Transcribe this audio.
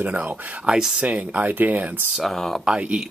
No. I sing, I dance, I eat.